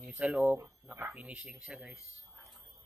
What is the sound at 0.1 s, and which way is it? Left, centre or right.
A man's voice, right.